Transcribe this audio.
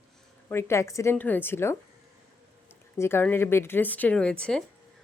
ওর একটু অ্যাক্সিডেন্ট হয়েছিল, যে কারণে বেড রেস্টে রয়েছে।